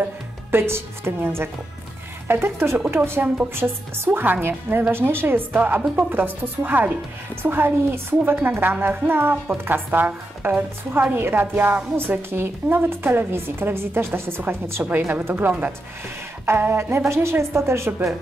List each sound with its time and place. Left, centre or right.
0.0 s a woman's voice: right
5.8 s a woman's voice: right
15.2 s a woman's voice: right
16.4 s a woman's voice: right